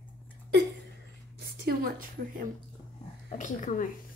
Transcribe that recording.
It's too much for him. A cucumber.